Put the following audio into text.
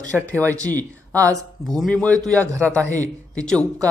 लक्षात ठेवायची. आज भूमीमुळे तू या घरात आहे, तिचे उपकार.